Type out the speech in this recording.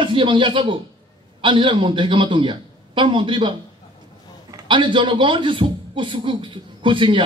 Sini bang yachago. Ani jang montri hai kama tongya. Ta montri ba. Ani jonogon se khusingya.